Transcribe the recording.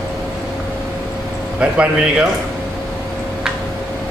Red wine vinegar.